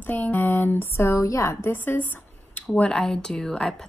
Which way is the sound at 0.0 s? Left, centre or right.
Left.